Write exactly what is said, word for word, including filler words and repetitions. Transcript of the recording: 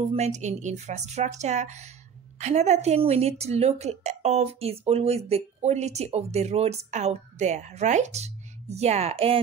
In infrastructure. Another thing we need to look of is always the quality of the roads out there, right? Yeah, and.